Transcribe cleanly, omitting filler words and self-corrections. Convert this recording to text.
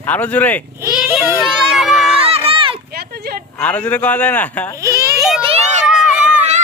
আরো জোরে, আরো জোরে কওয়া যায় না?